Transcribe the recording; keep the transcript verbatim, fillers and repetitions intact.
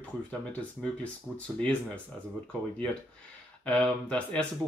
Geprüft, damit es möglichst gut zu lesen ist, also wird korrigiert. Ähm, das erste Buch